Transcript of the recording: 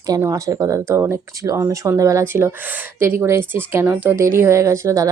কেন, আসার কথা তো অনেক ছিল, অনেক সন্ধ্যাবেলা ছিল, দেরি করে এসেছিস কেন? তো দেরি হয়ে গেছিলো দাদা।